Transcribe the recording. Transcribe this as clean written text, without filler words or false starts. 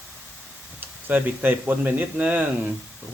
ใส่พริกไทยป่นไปนิดนึง